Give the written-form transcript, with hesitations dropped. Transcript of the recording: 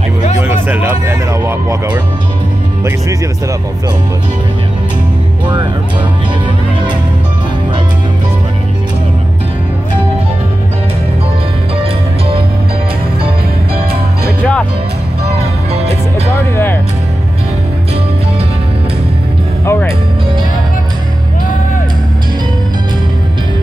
You want to go set it up, and then I'll walk over? Like, as soon as you have it set up, I'll film, but... Yeah. Or we can do the other way. Where I can film this one and you can set it up. Wait, Josh! It's already there. Oh, right.